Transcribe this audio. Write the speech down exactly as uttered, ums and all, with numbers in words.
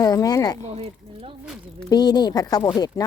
อแม่นแหละ บ่เฮ็ดนี่ลองมึงสิไป ปีนี้ผัดเขาบ่เห็ดเนาะ.